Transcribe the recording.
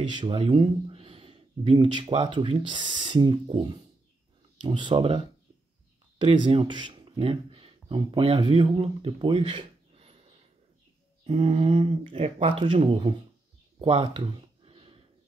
Vai 1, 24, 25. Então sobra 300, né? Então põe a vírgula, depois é 4 de novo. 4.